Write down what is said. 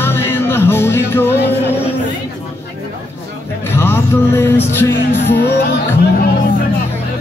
In the Holy Ghost, the copper is trained for the cold.